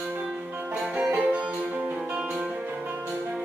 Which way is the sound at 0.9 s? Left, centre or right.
Right.